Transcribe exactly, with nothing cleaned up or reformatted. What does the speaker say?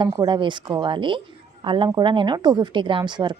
కూడా వేసుకోవాలి. అల్లం కూడా నేను two fifty grams వరకు.